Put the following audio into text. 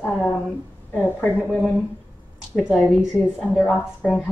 Pregnant women with diabetes and their offspring.